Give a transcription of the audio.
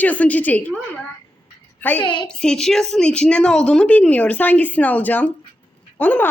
Seçiyorsun Çiçek. Hayır, seçiyorsun, içinde ne olduğunu bilmiyoruz. Hangisini alacaksın? Onu mu?